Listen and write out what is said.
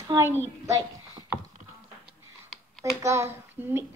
Tiny, like a.